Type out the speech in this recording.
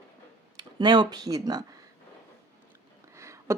необхідна.